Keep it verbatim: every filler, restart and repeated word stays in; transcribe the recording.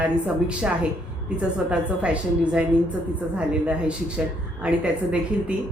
समीक्षा आहे, तिचं स्वतःचं फॅशन डिझायनिंगचं तिचं झालेलं आहे शिक्षण आणि त्याचं देखील ती.